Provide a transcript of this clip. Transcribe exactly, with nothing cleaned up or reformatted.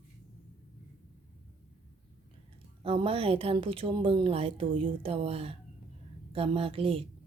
เอามาให้ท่านผู้ชมเบิ่งหลายตัวอยู่แต่ว่าก็มักเลข